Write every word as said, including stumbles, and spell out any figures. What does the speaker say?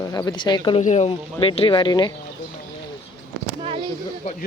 આ બધી સાયકલો છે બેટરી વાળીને.